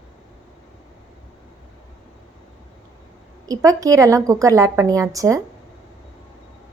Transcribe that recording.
இப்போ கீரைலாம் குக்கரில் ஆட் பண்ணியாச்சு.